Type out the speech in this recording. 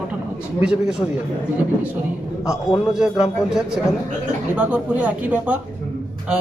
গঠন হচ্ছে। বিজেপিকে সরিয়ে? বিজেপিকে সরিয়ে। অন্য যে গ্রাম পঞ্চায়েত সেখানে? দিবাকরপুরে একই ব্যাপার।